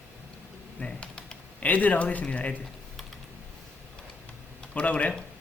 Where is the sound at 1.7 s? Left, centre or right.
Left.